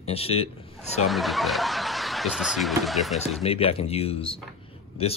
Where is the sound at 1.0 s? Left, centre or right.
Centre.